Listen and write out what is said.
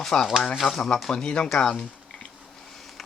ฝากไว้นะครับสำหรับคนที่ต้องการ